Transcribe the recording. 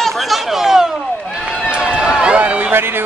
All right, are we ready to